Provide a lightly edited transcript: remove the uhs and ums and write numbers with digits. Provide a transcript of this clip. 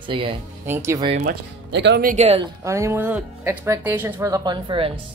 Sige. Thank you very much. Ikaw, Miguel, ano yung expectations for the conference?